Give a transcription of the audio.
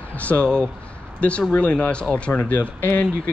So this is a really nice alternative, and you can